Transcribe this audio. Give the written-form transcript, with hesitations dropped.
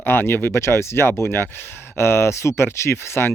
А, ні, вибачаюсь, яблуня Super Chief.